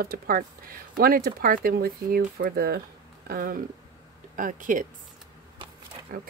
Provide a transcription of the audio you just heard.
Wanted to part them with you for the kits. Okay.